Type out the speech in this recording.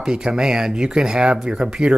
Command, you can have your computer